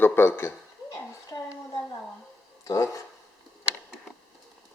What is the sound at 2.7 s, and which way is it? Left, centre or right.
Speech, left.